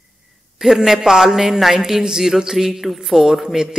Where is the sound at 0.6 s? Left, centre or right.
Centre.